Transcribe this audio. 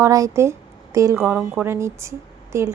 কড়াইতে তেল গরম করে নিচ্ছি। তেল।